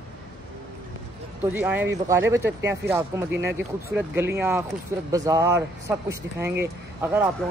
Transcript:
तो जी आए अभी बकाले पे चलते हैं, फिर आपको मदीना की खूबसूरत गलियाँ, खूबसूरत बाज़ार सब कुछ दिखाएंगे। अगर आप लोगों